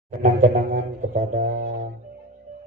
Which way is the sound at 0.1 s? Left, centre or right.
Right.